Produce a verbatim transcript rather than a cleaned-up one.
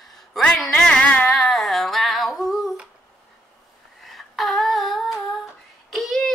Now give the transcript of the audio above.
Right now. Ooh. Ah,